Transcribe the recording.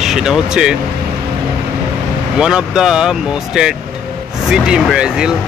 সেটা হচ্ছে one of the mosted city in Brazil.